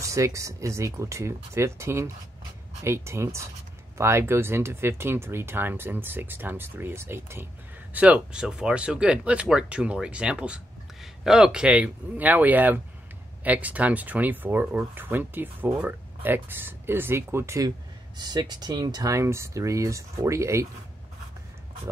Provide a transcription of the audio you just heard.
6 is equal to 15 eighteenths. 5 goes into 15 3 times, and 6 times 3 is 18. So far so good. Let's work two more examples. Okay, now we have x times 24, or 24x is equal to 16 times 3 is 48.